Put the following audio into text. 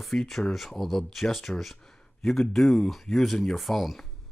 Features or the gestures you could do using your phone.